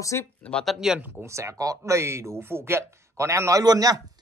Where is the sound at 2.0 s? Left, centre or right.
Right.